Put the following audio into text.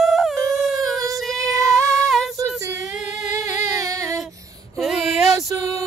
ኢየሱስ ኢየሱስ።